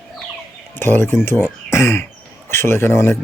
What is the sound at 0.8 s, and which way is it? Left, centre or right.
Speech, left.